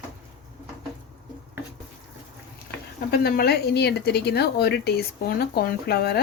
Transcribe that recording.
അപ്പം നമ്മൾ ഇനി എടുത്തിരിക്കുന്നത് 1 ടീസ്പൂണ് കോൺഫ്ലവർ.